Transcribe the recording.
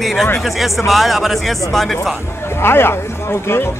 Nee, das ist nicht das erste Mal, aber das erste Mal mitfahren. Ah ja, okay.